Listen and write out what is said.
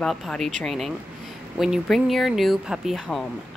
About potty training. When you bring your new puppy home,